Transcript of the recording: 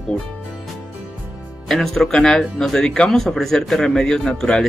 Puro. En nuestro canal nos dedicamos a ofrecerte remedios naturales.